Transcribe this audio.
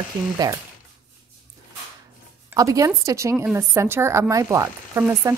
Marking there. I'll begin stitching in the center of my block. From the center